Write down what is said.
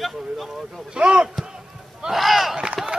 Druck!